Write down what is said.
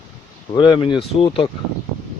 Времени суток.